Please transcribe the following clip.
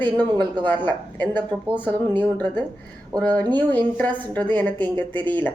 இன்னும் உங்களுக்கு வரல. எந்த ப்ரொப்போசலும் நியூன்றது, ஒரு நியூ இன்ட்ரெஸ்ட்ன்றது எனக்கு இங்கே தெரியல.